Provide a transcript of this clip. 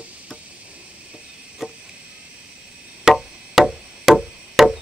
(no speech)